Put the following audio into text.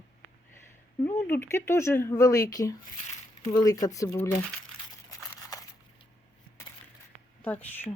Ну, дудки теж великі. Велика цибуля. Так що.